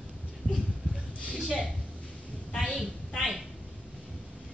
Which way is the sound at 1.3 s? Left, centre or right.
Left.